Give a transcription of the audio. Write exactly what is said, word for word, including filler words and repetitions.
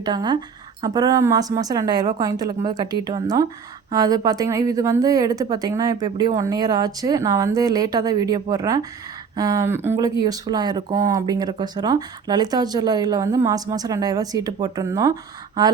அப்புறம் மாதம் மாதம் ரெண்டாயிரரூபா கோயம்புத்தூர்ல இருக்கும்போது கட்டிட்டு வந்தோம். அது பார்த்திங்கன்னா இது வந்து எடுத்து பார்த்திங்கன்னா இப்போ எப்படியும் ஒன் இயர் ஆச்சு. நான் வந்து லேட்டாக தான் வீடியோ போடுறேன், உங்களுக்கு யூஸ்ஃபுல்லாக இருக்கும் அப்படிங்கிறக்கோசரம். லலிதா ஜுவல்லரியில் வந்து மாதம் மாதம் ரெண்டாயிரரூபா சீட்டு போட்டிருந்தோம். அதில்.